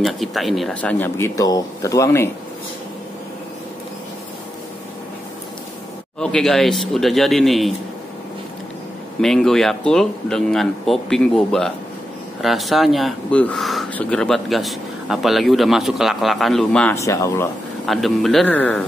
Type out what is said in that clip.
Kita ini rasanya begitu. Kita tuang nih. Oke guys, udah jadi nih Mango Yakult dengan popping boba. Rasanya beuh, seger banget guys. Apalagi udah masuk ke lak-lakan lu, masya Allah, adem bener.